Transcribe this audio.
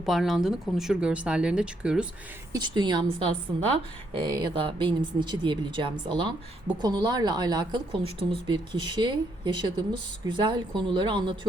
Toparlandığını konuşur görsellerinde çıkıyoruz. İç dünyamızda aslında ya da beynimizin içi diyebileceğimiz alan, bu konularla alakalı konuştuğumuz bir kişi, yaşadığımız güzel konuları anlatıyor.